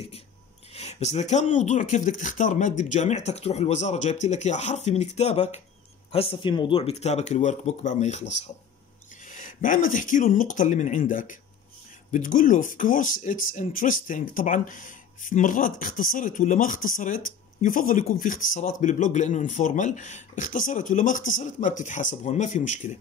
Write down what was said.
بس إذا كان موضوع كيف بدك تختار مادة بجامعتك، تروح الوزارة جايبت لك إياها حرفي من كتابك، هسه في موضوع بكتابك ال workbook بعد ما يخلص هذا. بعد ما تحكي له النقطة اللي من عندك بتقول له of course it's interesting. طبعا مرات اختصرت ولا ما اختصرت، يفضل يكون في اختصارات بال blog لأنه informal. اختصرت ولا ما اختصرت ما بتتحاسب هون، ما في مشكلة.